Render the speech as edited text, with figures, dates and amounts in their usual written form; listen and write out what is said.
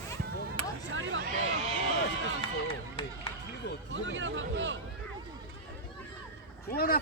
주원아.